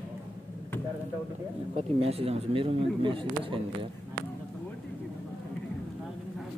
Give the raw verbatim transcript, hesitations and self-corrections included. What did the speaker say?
कति म्यासेज आउँछ मेरोमा, म्यासेजै छैन त यार।